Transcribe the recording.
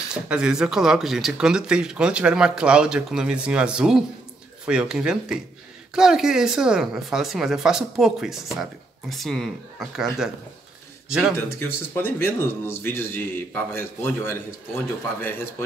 Às vezes eu coloco, gente. Quando tiver uma Cláudia com nomezinho azul, foi eu que inventei. Claro que isso, eu falo assim, mas eu faço pouco isso, sabe? Assim, a cada... Sim, tanto que vocês podem ver nos vídeos de Pava Responde, ou L Responde, ou Pava Responde.